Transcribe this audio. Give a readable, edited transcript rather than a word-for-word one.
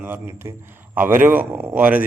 പറഞ്ഞിട്ട് അവർ ഓരോ.